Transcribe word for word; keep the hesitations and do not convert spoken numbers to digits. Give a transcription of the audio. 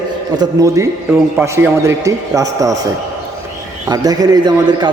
অর্থাৎ নদী, এবং পাশেই আমাদের একটি রাস্তা আছে। আর দেখেন এই যে আমাদের কাজ।